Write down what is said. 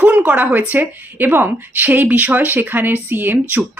খুন করা হয়েছে এবং সেই বিষয় সেখানের সিএম চুপ।